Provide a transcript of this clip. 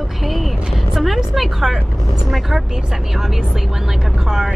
Okay, sometimes my car beeps at me obviously when like a car